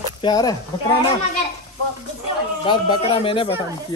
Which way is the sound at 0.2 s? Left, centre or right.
Centre.